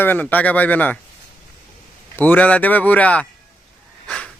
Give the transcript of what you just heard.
না, টাকা পাইবে না। পুরা যাইতে হবে, পুরা।